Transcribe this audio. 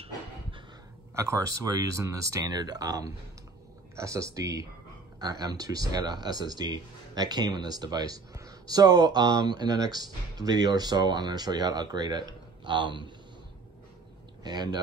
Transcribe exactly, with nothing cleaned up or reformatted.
Of course, we're using the standard um, S S D, uh, M two SATA S S D that came in this device. So um, in the next video or so, I'm gonna show you how to upgrade it. Um, and, uh,